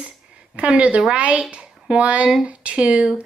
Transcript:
Come to the right, 1, 2,